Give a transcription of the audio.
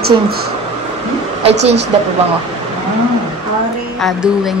Change. I changed the pabango. Doing.